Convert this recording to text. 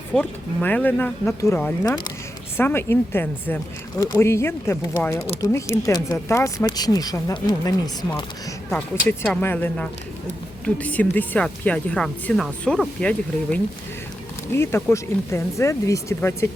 Форт мелена натуральна, саме інтензе. Орієнте буває, от у них інтензе, та смачніша, ну, на мій смак. Так, ось оця мелена, тут 75 грам, ціна 45 гривень. І також інтензе 220.